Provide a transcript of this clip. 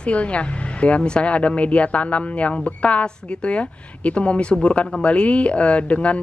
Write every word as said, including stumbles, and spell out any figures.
Hasilnya ya, misalnya ada media tanam yang bekas gitu ya, itu Mommy suburkan kembali uh, dengan.